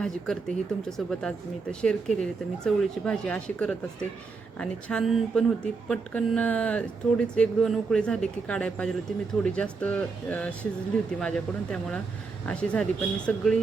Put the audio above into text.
भाजी करते ही तुमच्यासोबत आज मी तर शेअर केलेली. तर मी चवळीची भाजी अशी करत असते आणि छान पण होती. पटकन थोडीच एक दोन उकळी झाली की काढायला पाहिजे होती. मी थोडी जास्त शिजली होती माझ्याकडून, त्यामुळं अशी झाली. पण मी सगळी.